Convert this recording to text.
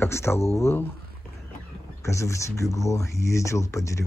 Как в столовую. Оказывается, Гюго ездил по деревне.